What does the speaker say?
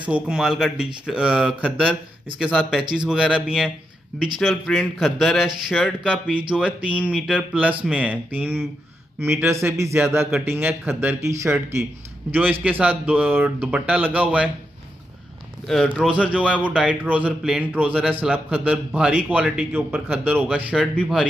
सो कमाल का डिजिटल खद्दर, इसके साथ पैचेस वगैरह भी हैं। डिजिटल प्रिंट खद्दर है। शर्ट का पीस जो है 3 मीटर प्लस में है, 3 मीटर से भी ज़्यादा कटिंग है खद्दर की शर्ट की। जो इसके साथ दुपट्टा लगा हुआ है। ट्राउज़र जो है वो die trouser, plane trouser है, स्लब खद्दर, भारी क्वालिटी के ऊपर खद्दर होगा। शर्ट भी भारी।